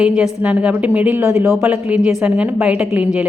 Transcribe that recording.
Clean చేస్తున్నాను కాబట్టి మిడిల్లోది లోపల క్లీన్ చేశాను కానీ బయట క్లీన్ చేయలేదు.